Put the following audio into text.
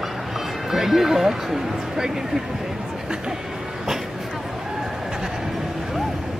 What are you watching? It's pregnant people dancing.